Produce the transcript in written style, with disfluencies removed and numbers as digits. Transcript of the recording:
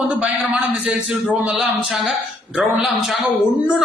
வந்து பயங்கரமான missiles, drone எல்லாம் அமிச்சாங்க, ட்ரோன்லாம் அமிச்சாங்க. ஒன்னும்.